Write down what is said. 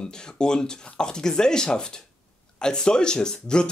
Und auch die Gesellschaft als solches wird